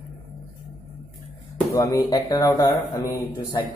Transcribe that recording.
তো আমি একটা রাউটার আমি একটু সাইড।